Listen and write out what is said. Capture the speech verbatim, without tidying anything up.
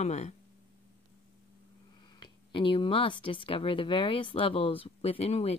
And you must discover the various levels within which.